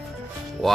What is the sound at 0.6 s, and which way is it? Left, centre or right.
Speech, centre.